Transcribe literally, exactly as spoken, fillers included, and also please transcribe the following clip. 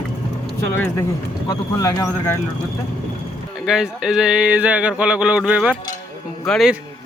চলো গাইজ, দেখি কতক্ষণ লাগে আমাদের গাড়ি লোড করতে। গাইজ, এই যে এই জায়গার কলাগুলো উঠবে এবার গাড়ির।